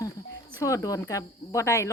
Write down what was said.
โชว์โดนกับบ่ได้